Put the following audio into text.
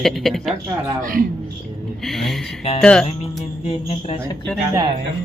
ચક્કર આવે. તો મમ્મીને બે નકરા ચક્કર જ આવે.